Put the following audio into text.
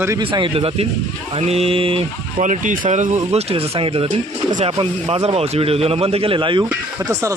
तरी बी सांगितले जातील आणि क्वालिटी सगळ्याच गोष्टी त्याच्या सांगितल्या जातील. कसं आहे, आपण बाजारभावाचे व्हिडिओ देणं बंद केले लाईव्ह, फक्त सर.